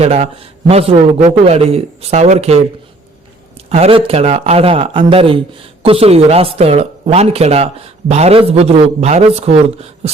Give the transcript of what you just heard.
Kheda, Mhasrul, Gokulwadi, Savarkhed, Aratkheda, Adha, Andhari, कुसळी, रास्तळ, वानखेडा, भारज Budruk, भारज Khurd,